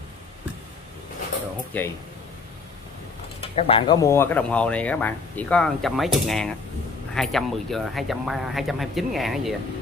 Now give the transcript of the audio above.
Đồ hút chì. Các bạn có mua cái đồng hồ này các bạn chỉ có trăm mấy chục ngàn, 210, 229 ngàn hay gì.